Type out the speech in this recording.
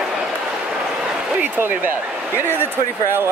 What are you talking about? You're gonna do the 24-hour.